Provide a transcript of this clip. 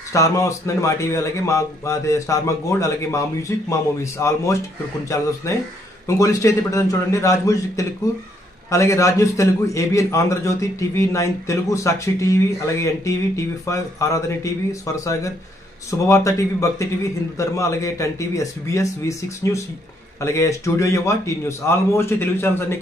Star మా వస్తుందండి మా టీవీ, అలాగే మా అదే స్టార్ మా గోల్డ్, అలాగే మా మ్యూజిక్, మా మూవీస్. ఆల్మోస్ట్ ఇక్కడ కొన్ని ఛానల్స్ వస్తున్నాయి. ఇంకో లిస్ట్ అయితే పెడతాను చూడండి. రాజ్ మ్యూజిక్ తెలుగు, అలాగే Raj news Telugu, ABN Andhrajyothi, TV9 Telugu, Sakshi TV, అలాగే NTV, TV5, Aradhana TV, Swarasagar, Shubhavartha TV, Bhakti TV, Hindu Dharma, అలాగే 10 TV, SBS, V6 news, అలాగే studio Yuva, T news. Almost Telugu channels అన్ని.